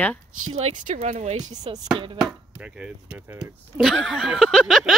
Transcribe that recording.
She likes to run away. She's so scared of it. Crackheads, meth headaches.